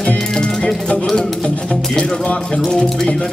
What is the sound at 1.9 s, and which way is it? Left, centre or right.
Music, left.